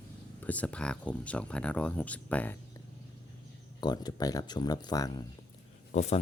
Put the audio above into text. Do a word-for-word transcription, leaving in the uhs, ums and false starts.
พฤษภาคม สองพันห้าร้อยหกสิบแปด ก่อนจะไปรับชมรับฟัง ก็ฟัง